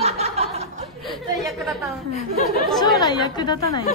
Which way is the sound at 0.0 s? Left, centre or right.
Centre.